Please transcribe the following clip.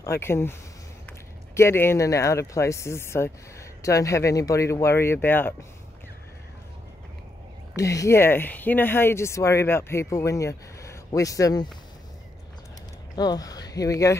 I can get in and out of places, so don't have anybody to worry about. Yeah, you know how you just worry about people when you're with them. Oh, here we go.